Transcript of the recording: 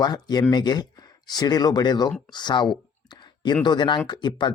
ಎಮ್ಮೆಗೆ ಸಿಡಿಲು ಬಡಿದು ಸಾವು. ಇಂದು ದಿನಾಂಕ 20.